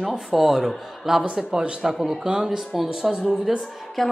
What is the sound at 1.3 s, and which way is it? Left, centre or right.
Speech, right.